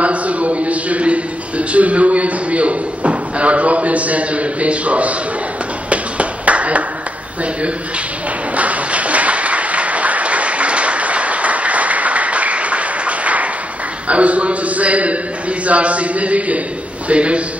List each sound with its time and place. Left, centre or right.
0.0 s a man's voice: right
5.9 s clapping: right
8.5 s applause: right
14.0 s a man's voice: right